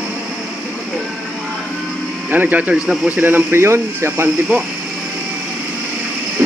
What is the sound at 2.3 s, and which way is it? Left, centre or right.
Speech, right.